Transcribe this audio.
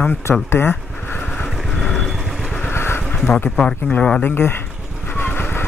हम चलते हैं, बाकी पार्किंग लगा लेंगे।